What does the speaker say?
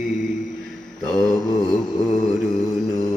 তব করুণ।